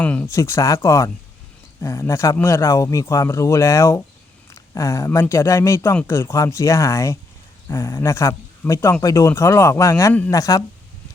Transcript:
ศึกษาก่อน นะครับ เมื่อเรามีความรู้แล้ว มันจะได้ไม่ต้องเกิดความเสียหายนะครับ ไม่ต้องไปโดนเขาหลอกว่างั้นนะครับ